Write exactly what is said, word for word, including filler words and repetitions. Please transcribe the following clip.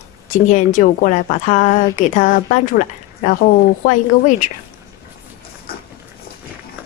今天就过来把它给它搬出来，然后换一个位置。